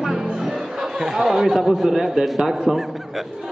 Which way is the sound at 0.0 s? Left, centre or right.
Centre.